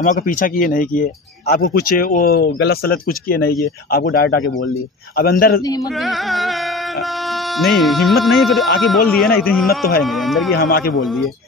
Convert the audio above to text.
हम आपका पीछा किए नहीं किए, आपको कुछ वो गलत सलत कुछ किए नहीं किए, आपको डायरेक्ट आके बोल दिए। अब अंदर नहीं हिम्मत नहीं, फिर आके बोल दिए ना, इतनी हिम्मत तो है मेरे अंदर कि हम आके बोल दिए।